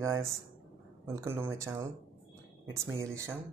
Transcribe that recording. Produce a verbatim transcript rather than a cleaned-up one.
Guys, welcome to my channel. It's me Elisha.